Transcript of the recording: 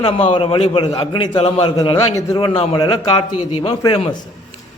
நம்ம அவரை வழிபடுறது. அக்னி தலமாக இருக்கிறதுனால தான் இங்கே திருவண்ணாமலையில் கார்த்திகை தீபம் ஃபேமஸ்.